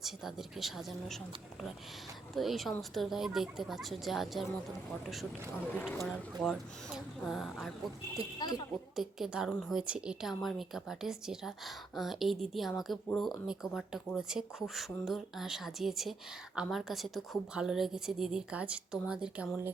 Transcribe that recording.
তাদেরকে সাজানো সম্পূর্ণ। তো এই সমস্তটাই দেখতে পাচ্ছ, যার যার মতন ফটোশ্যুট কমপ্লিট করার পর আর প্রত্যেককে প্রত্যেককে দারুণ হয়েছে। এটা আমার মেকআপ আর্টিস্ট, যেটা এই দিদি আমাকে পুরো মেকওভারটা করেছে, খুব সুন্দর সাজিয়েছে। আমার কাছে তো খুব ভালো লেগেছে দিদির কাজ। তোমাদের কেমন লেগেছে?